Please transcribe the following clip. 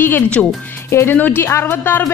സ്ഥിരീകരിച്ചു. 766.